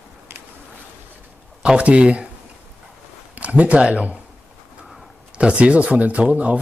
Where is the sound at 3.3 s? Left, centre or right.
Right.